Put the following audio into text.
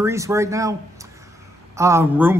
Right now. Room.